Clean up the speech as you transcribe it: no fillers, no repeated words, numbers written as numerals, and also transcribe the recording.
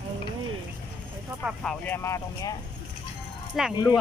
เอ้ยใครชอบปลาเผาเนี่ยมาตรงเนี้ย แหล่งรวม